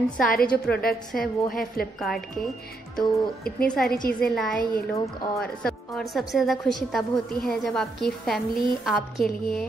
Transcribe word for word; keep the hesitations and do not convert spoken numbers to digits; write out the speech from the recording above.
सारे जो प्रोडक्ट्स हैं वो है फ्लिपकार्ट के। तो इतनी सारी चीज़ें लाए ये लोग। और सब और सबसे ज़्यादा खुशी तब होती है जब आपकी फैमिली आपके लिए।